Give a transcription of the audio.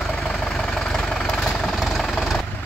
(no speech)